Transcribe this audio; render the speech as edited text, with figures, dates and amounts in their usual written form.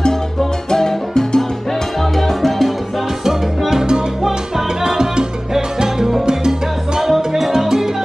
Con fe, anhelo y esperanza, soñar no cuesta nada, échale un vistazo a lo que la vida.